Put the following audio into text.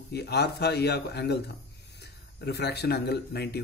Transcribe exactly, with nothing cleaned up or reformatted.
ये आर था, ये आपका एंगल था, रिफ्रैक्शन एंगल नब्बे।